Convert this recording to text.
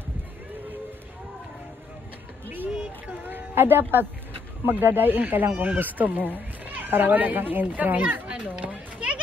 Ah, dapat magdadaing ka lang kung gusto mo para wala kang entrance. Ano?